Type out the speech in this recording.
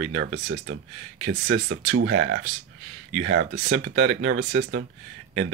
Nervous system consists of two halves. You have the sympathetic nervous system and